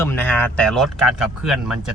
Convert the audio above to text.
มนะฮะแต่รถการขับเคลื่อนมันจะ